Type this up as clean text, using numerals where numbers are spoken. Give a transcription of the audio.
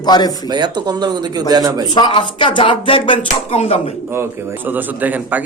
পারে ফ্রি। ভাই, এত কম দামে কিন্তু কেউ দেয় না ভাই। আজকে যা দেখবেন সব কম দাম ভাই। ওকে ভাই, তো দর্শক দেখেন।